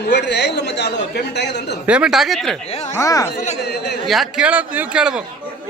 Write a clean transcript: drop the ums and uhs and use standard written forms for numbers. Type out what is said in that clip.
ನೋಡ್ರಿ, ಇಲ್ಲ ಮತ್ತೆ ಅದು ಪೇಮೆಂಟ್ ಆಗ್ಯದನ್ರಿ? ಪೇಮೆಂಟ್ ಆಗೈತ್ರಿ. ಹಾಂ, ಯಾಕೆ ಕೇಳೋದು ನೀವು ಕೇಳ್ಬೇಕು.